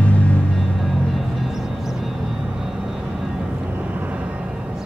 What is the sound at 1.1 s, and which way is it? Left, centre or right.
Music, centre.